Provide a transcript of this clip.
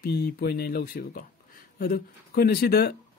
P point ꯂꯧꯁꯦꯕꯀꯣ꯫ ꯑꯗꯣ ꯑꯩꯈꯣꯏꯅ ꯁꯤꯗ।